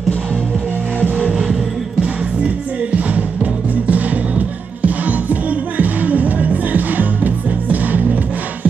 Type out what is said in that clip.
Came from the city, walked into the door. I turned around and heard sound of footsteps on the floor.